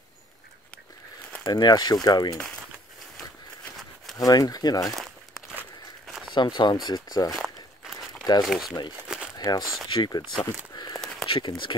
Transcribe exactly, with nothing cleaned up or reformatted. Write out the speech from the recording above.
And now she'll go in. I mean, you know, sometimes it uh, dazzles me how stupid some chickens can.